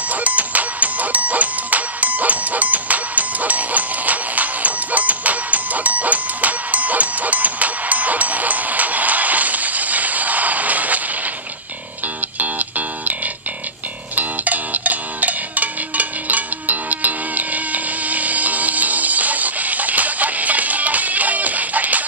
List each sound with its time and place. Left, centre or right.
0.1 s music: right
12.4 s music: right
14.1 s music: right